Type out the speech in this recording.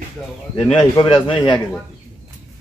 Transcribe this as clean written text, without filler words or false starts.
যে নিয়ে আহি কবিরাজ নিয়ে আহি আগে যে।